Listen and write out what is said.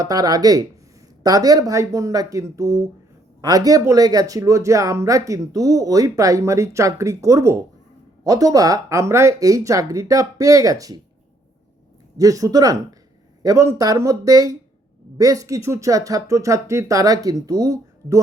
তার আগে তাদের ভাই বোনরা কিন্তু আগে বলে গেছিল যে আমরা কিন্তু ওই প্রাইমারি চাকরি করব অথবা আমরা এই চাকরিটা পেয়ে গেছি। যে সুতরাং এবং তার মধ্যেই বেশ কিছু ছাত্রছাত্রী তারা কিন্তু দু